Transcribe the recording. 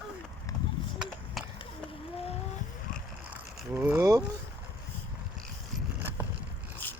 Hop.